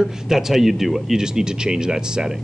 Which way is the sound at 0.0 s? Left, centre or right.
Centre.